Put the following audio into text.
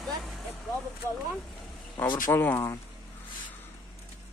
Bobur polvon. Bobur polvon.